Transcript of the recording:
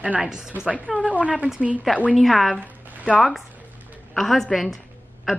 And I just was like, no, that won't happen to me. That when you have dogs, a husband, a